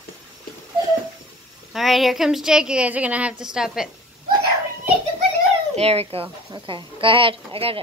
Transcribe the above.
All right, here comes Jake. You guys are going to have to stop it. There we go. Okay, go ahead. I got it.